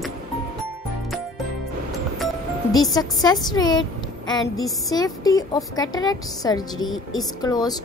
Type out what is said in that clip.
The success rate and the safety of cataract surgery is close.